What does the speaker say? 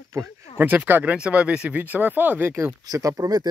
Quando você ficar grande, você vai ver esse vídeo, você vai falar, ver que você tá prometendo.